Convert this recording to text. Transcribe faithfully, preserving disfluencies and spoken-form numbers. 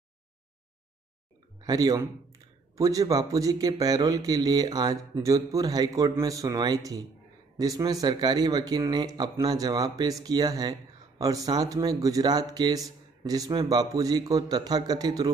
हरिओम। पूज्य बापूजी के पैरोल के लिए आज जोधपुर हाईकोर्ट में सुनवाई थी, जिसमें सरकारी वकील ने अपना जवाब पेश किया है और साथ में गुजरात केस, जिसमें बापूजी को तथाकथित रूप।